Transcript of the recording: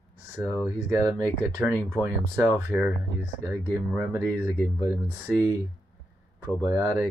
So he's got to make a turning point himself here. I gave him remedies. I gave him vitamin C, probiotics.